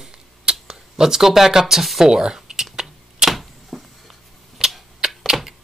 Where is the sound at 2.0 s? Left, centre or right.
Centre.